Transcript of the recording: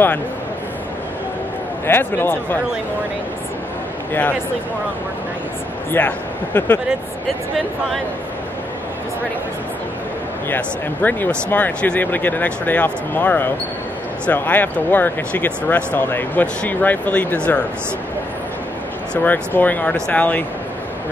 Fun. It has been a lot of fun. Early mornings. Yeah. I think I sleep more on work nights. Yeah. But it's been fun. Just ready for some sleep. Yes, and Brittany was smart and she was able to get an extra day off tomorrow. So I have to work and she gets to rest all day, which she rightfully deserves. So we're exploring Artist Alley.